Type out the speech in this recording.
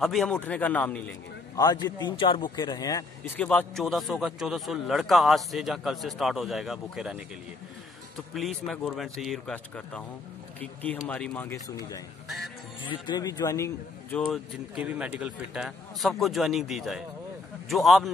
अभी हम उठने का नाम नहीं लेंगे। आज ये तीन चार भूखे रहे हैं, इसके बाद 1400 का 1400 लड़का आज से या कल से स्टार्ट हो जाएगा भूखे रहने के लिए। तो प्लीज़ मैं गवर्नमेंट से ये रिक्वेस्ट करता हूँ कि हमारी मांगें सुनी जाएं। जितने भी ज्वाइनिंग, जो जिनके भी मेडिकल फिट है, सबको ज्वाइनिंग दी जाए। जो आप।